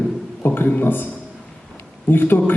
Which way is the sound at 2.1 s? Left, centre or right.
Left.